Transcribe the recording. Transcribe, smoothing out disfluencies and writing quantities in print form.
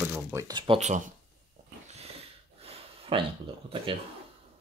Dwóch, bo i też po co. Fajne pudełko, takie.